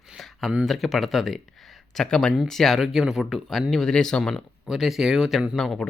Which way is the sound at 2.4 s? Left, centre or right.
Centre.